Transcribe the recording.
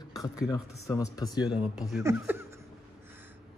Gerade gedacht, dass da was passiert, aber passiert nichts.